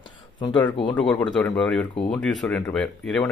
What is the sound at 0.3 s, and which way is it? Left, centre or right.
Speech, centre.